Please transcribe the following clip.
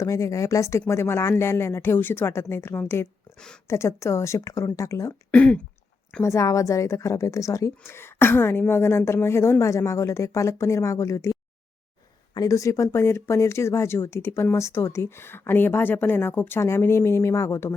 माहिती आहे का? हे प्लास्टिकमध्ये मला आणल्या आणल्या ना ठेवूशीच वाटत नाही, तर मग ते त्याच्यात शिफ्ट करून टाकलं. माझा आवाज जरा इथं खराब येतो, सॉरी. आणि मग नंतर मग हे दोन भाज्या मागवल्या होत्या. एक पालक पनीर मागवली होती आणि दुसरी पण पनीरचीच भाजी होती, ती पण मस्त होती. आणि या भाज्या पण आहे ना खूप छान आहे, आम्ही नेहमी नेहमी मागवतो.